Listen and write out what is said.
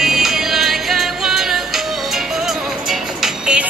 Like I wanna go. It's